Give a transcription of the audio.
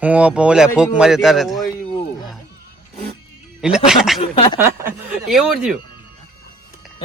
હું ઓલા ફૂંક મારી તારે એટલે એવું થયું.